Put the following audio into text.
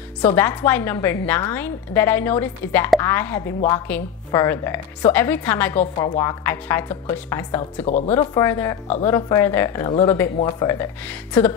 So that's why number 9 that I noticed is that I have been walking further. So every time I go for a walk, I try to push myself to go a little further, a little further, and a little bit more further, to the